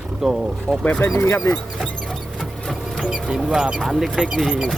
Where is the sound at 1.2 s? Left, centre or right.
Left.